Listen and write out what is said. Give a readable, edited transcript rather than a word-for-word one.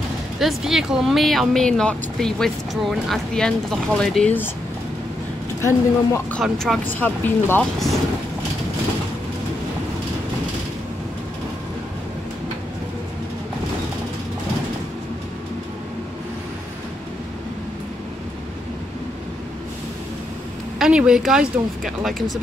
This vehicle may or may not be withdrawn at the end of the holidays, depending on what contracts have been lost. Anyway guys, don't forget to like and subscribe.